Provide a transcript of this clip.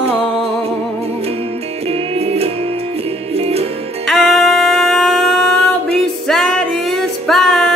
I'll be satisfied.